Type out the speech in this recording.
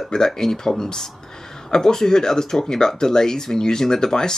without any problems. I've also heard others talking about delays when using the device.